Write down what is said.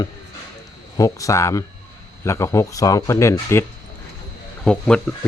63 แล้วก็ 62เพิ่นเน้นติด6หมด